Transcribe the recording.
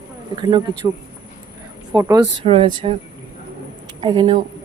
এখানেও কিছু ফটোস রয়েছে। এখানেও।